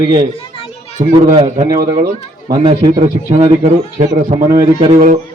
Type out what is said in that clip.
ತುಂಬುರದ ಧನ್ಯವಾದಗಳು. ಮಾನ್ಯ ಕ್ಷೇತ್ರ ಶಿಕ್ಷಣಾಧಿಕಾರಿ, ಕ್ಷೇತ್ರ ಸಮನ್ವಯಾಧಿಕಾರಿಗಳು.